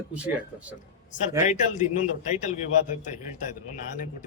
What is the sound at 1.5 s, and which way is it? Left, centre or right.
A man's voice, left.